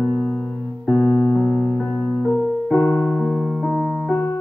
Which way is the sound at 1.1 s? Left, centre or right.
Left.